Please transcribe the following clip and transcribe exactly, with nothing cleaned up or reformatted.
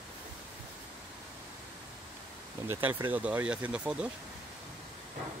Donde está Alfredo todavía haciendo fotos.